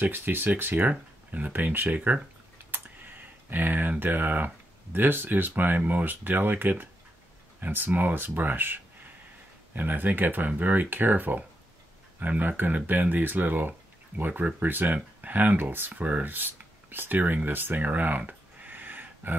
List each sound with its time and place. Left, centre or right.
0.0 s speech: right
1.9 s speech: right
2.7 s computer keyboard: right
4.0 s speech: right
15.9 s speech: right